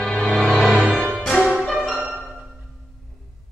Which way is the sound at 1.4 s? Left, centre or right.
Centre.